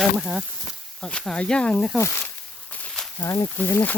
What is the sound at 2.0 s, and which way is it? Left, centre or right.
Speech, left.